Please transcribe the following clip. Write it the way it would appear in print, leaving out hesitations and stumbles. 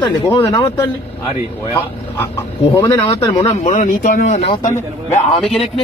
කොහොමද නවත්තන්නේ? හරි, ඔයා කොහොමද නවත්තන්නේ? මොන මොන නීති අනුව නවත්තන්නේ? මම ආමි කෙනෙක් නේ.